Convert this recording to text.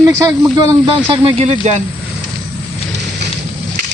Maggawa ng daan sa may gilid dyan.